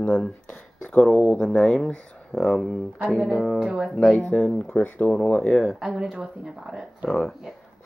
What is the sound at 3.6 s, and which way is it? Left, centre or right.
Speech, centre.